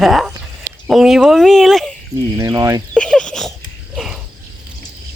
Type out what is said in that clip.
หมองนี้บ่มีเลย นี่น้อยๆ